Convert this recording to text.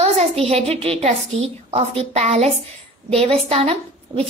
Serves as the hereditary trustee of the palace Devasthanam, which